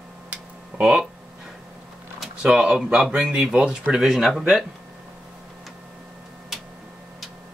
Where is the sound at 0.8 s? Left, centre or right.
Right.